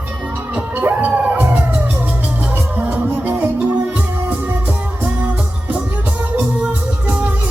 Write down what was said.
หากพี่ได้ควงแขนแม่แก้วขาวคงอยู่ในหัวใจ